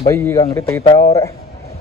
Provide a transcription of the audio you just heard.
By ಈಗ ಅಂಗಡಿ ತೆಗಿತಾವ್ರೆ.